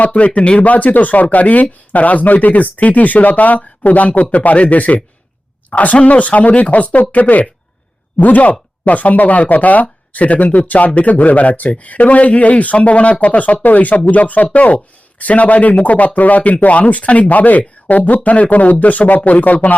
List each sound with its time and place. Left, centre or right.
0.0 s speech: left